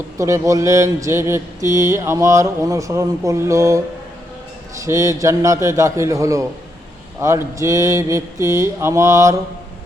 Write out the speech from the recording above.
উত্তরে বললেন, যে ব্যক্তি আমার অনুসরণ করল সে জান্নাতে দাখিল হলো, আর যে ব্যক্তি আমার